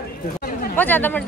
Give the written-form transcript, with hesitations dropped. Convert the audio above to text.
बहुत ज़्यादा।